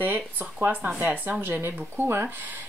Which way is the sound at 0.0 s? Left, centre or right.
Right.